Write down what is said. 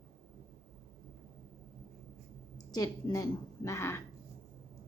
71 นะคะ